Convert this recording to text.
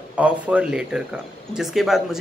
Offer letter का, जिसके बाद मुझे।